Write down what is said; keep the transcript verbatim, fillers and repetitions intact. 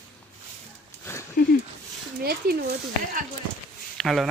મેથીનું હતું. હાલો.